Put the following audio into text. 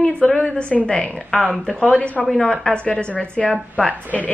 It's literally the same thing. The quality is probably not as good as Aritzia, but it